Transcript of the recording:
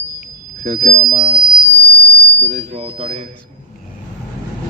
शेळके मामा, सुरेश भाऊ आवताडे.